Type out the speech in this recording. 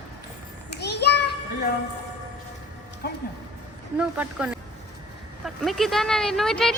Ria, come here. నువ్వు పట్టుకొని మీకు ఇదానా, నువ్వు ఇటు.